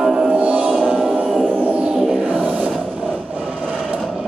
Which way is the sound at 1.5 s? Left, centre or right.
Right.